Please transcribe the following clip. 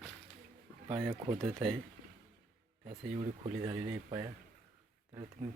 पाया खोदत आहे. असं एवढी खोली झालेली आहे पाया. तर तुम्ही.